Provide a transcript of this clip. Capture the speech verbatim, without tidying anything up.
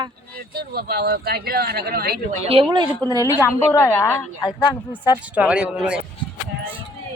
எவ்வளோ இது இப்போ இந்த நெல்லிக்காய்? ஐம்பது ரூபாயா? அதுக்கு தான் அங்கே போய் விசாரிச்சுட்டு வாங்க.